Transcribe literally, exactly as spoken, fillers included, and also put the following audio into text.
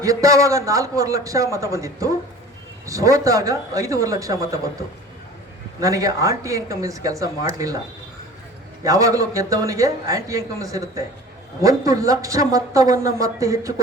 ಗೆದ್ದಾವಾಗ ನಾಲ್ಕೂವರೆ ಲಕ್ಷ ಮತ ಬಂದಿತ್ತು, ಸೋತಾಗ ಐದೂವರೆ ಲಕ್ಷ ಮತ ಬಂತು. ನನಗೆ ಆಂಟಿ ಇನ್ಕಂಬೆನ್ಸಿ ಕೆಲಸ ಮಾಡಲಿಲ್ಲ. ಯಾವಾಗಲೂ ಗೆದ್ದವನಿಗೆ ಆಂಟಿ ಇನ್ಕಂಬೆನ್ಸಿ ಇರುತ್ತೆ. ಒಂದು ಲಕ್ಷ ಮತವನ್ನು ಮತ್ತೆ ಹೆಚ್ಚು.